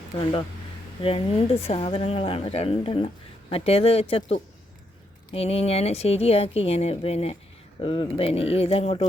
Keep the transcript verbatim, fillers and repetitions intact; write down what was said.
കണ്ടോ, രണ്ട് സാധനങ്ങളാണ്, രണ്ടെണ്ണം. മറ്റേത് ചത്തു. ഇനി ഞാൻ ശരിയാക്കി ഞാൻ പിന്നെ പിന്നെ ഇതങ്ങോട്ട്.